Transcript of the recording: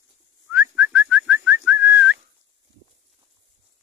(no speech)